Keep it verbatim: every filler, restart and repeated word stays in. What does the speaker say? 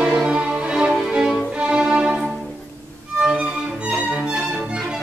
(no speech)